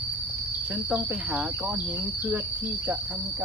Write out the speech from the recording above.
ฉันต้องไปหาก้อนหินเพื่อที่จะทำการ